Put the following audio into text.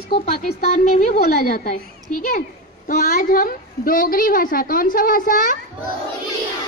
इसको पाकिस्तान में भी बोला जाता है, ठीक है। तो आज हम डोगरी भाषा, कौन सा भाषा?